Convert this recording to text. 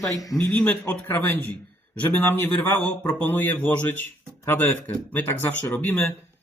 Tutaj milimetr od krawędzi. Żeby nam nie wyrwało, proponuję włożyć HDF-kę. My tak zawsze robimy.